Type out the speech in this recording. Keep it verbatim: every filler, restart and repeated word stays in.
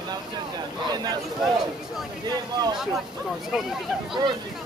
Now check out. You cannot score. Dead ball.